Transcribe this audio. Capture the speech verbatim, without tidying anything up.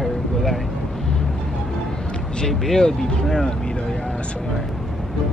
But like, J Bell be playing with me though, y'all. So like.